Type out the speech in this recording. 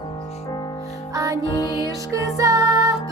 А ніжки за.